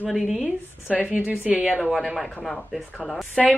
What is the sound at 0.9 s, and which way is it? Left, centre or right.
Speech, right.